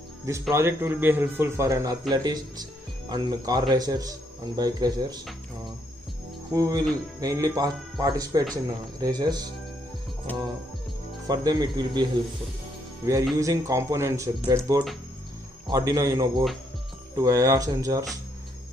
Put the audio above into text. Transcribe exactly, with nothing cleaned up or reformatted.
This project will be helpful for an athletes and car racers and bike racers uh, who will mainly par- participate in uh, races. Uh, for them it will be helpful. We are using components breadboard, Arduino Uno board, two I R sensors.